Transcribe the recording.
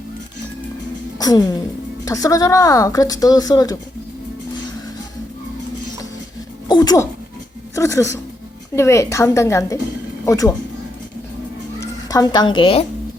쿵. 다 쓰러져라. 그렇지, 너도 쓰러지고. 오, 좋아. 쓰러뜨렸어. 근데 왜 다음 단계 안 돼? 어, 좋아. 다음 단계.